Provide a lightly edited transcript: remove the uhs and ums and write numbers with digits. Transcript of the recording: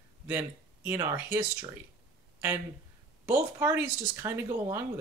than in our history. And both parties just kind of go along with